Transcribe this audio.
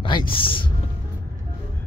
Nice.